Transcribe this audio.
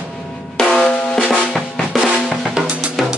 (no speech)